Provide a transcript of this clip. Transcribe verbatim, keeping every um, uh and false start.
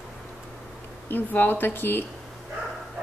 Em volta aqui.